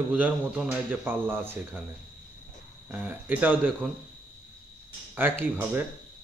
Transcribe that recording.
বোঝার মতো নয় যে পাল্লা আছে এখানে। এটাও দেখুন একইভাবে।